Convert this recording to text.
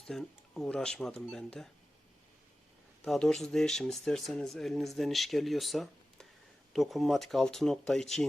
Yüzden uğraşmadım ben de. Daha doğrusu değişim. İsterseniz elinizden iş geliyorsa dokunmatik 6.2.